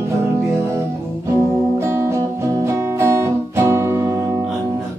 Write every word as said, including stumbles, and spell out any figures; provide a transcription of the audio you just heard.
Biag mo. Anak.